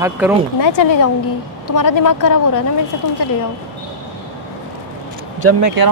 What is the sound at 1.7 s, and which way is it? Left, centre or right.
Speech, left.